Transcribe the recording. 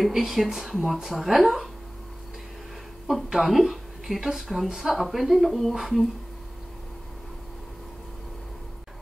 Nehme ich jetzt Mozzarella und dann geht das Ganze ab in den Ofen.